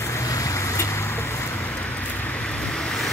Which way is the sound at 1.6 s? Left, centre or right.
Left.